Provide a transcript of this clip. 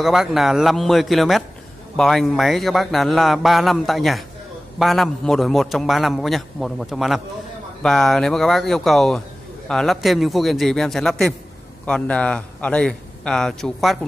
Các bác là 50 km, bảo hành máy cho các bác là 35 tại nhà, 35, 1 đổi 1 trong 35 các bác nhá, 1 đổi 1 trong 35. Và nếu mà các bác yêu cầu lắp thêm những phụ kiện gì bên em sẽ lắp thêm. Còn ở đây chú Khoát cũng.